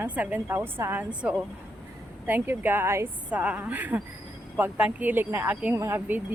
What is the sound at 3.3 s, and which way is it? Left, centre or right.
Speech, right.